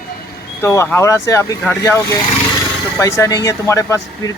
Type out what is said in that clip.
तो हावड़ा से अभी घर जाओगे तो पैसा नहीं है तुम्हारे पास, फिर।